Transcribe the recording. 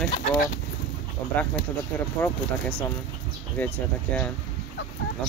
Bo brahmy to dopiero po roku takie są, wiecie, takie no.